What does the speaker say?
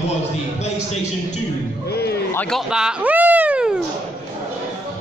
Was the PlayStation 2. I got that. Woo!